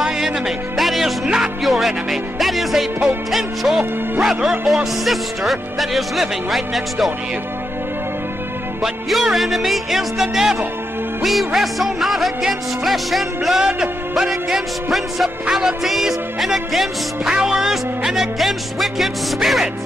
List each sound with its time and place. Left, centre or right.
0.7 s speech: centre
8.8 s speech: centre